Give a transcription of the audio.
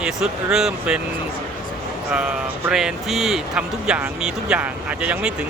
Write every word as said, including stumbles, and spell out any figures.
ASUS เริ่มเป็น เอ่อแบรนด์ที่ทำทุกอย่างมีทุกอย่างอาจจะยังไม่ถึง